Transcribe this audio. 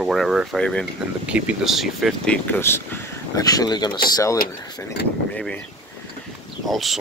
Whatever, if I even end up keeping the C50, because I'm actually gonna sell it, if anything, maybe. Also.